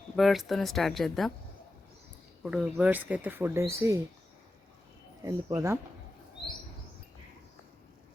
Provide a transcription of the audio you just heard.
బర్డ్స్తోనే start చేద్దాం. ఇప్పుడు బర్డ్స్కి అయితే ఫుడ్ వేసి వెళ్ళిపోదాం.